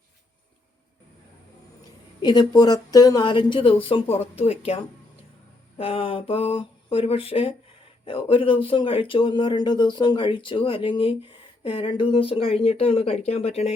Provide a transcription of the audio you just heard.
ഇത് പുറത്ത് 4-5 ദിവസം പുറത്ത് വയ്ക്കാം. അപ്പോൾ ഒരു പക്ഷേ ഒരു ദിവസം കഴിച്ചു, ഒന്നോ രണ്ടോ ദിവസം കഴിച്ചു, അല്ലെങ്കിൽ 2-3 ദിവസം കഴിഞ്ഞിട്ടാണ് കഴിക്കാൻ പറ്റണേ.